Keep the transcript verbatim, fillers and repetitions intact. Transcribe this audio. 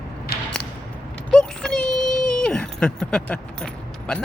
복순이.